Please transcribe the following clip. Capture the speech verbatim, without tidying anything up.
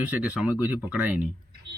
છે કે સમય કોઈથી પકડાય નહીં.